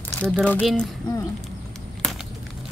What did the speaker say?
Dudurugin. Mm.